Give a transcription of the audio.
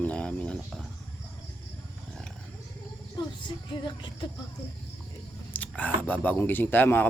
Na aming anak ah. Popsi, kita pa ako. Bagong gising tayo mga.